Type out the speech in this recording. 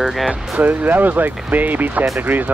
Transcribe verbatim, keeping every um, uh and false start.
Again. So that was like maybe ten degrees.